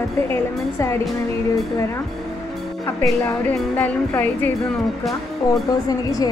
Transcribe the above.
Elements add ചെയ്യുന്ന video ആയിട്ട് വരാം. അപ്പോൾ എല്ലാവരും എന്തായാലും ട്രൈ ചെയ്ത് നോക്കുക. ഫോട്ടോസ് എനിക്ക് ഷെയർ.